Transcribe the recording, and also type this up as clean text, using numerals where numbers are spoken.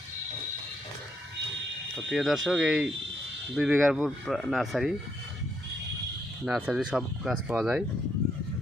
তো প্রিয় দর্শক, এই 2 বিঘার উপর নার্সারি সব গাছ পাওয়া যায়।